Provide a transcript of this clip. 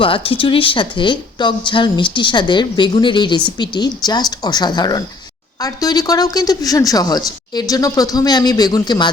বা খিচুড়ির সাথে টক ঝাল মিষ্টি স্বাদের বেগুনের এই রেসিপিটি জাস্ট অসাধারণ, আর তৈরি করাও কিন্তু ভীষণ সহজ। এর জন্য প্রথমে আমি বেগুনকে।